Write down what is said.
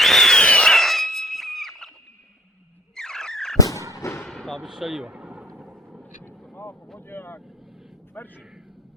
Ta wystrzeliła. Mało po wodzie jak Berci.